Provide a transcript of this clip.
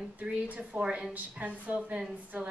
3 to 4 inch pencil thin stilettos.